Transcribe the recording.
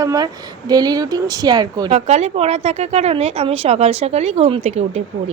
আমার daily routine share করি। সকালে পড়া থাকার কারণে আমি সকাল সকালই ঘুম থেকে উঠে পড়ি।